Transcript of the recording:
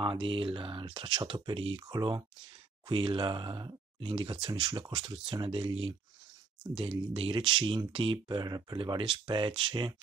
Il tracciato pericolo, qui le indicazioni sulla costruzione dei recinti per le varie specie.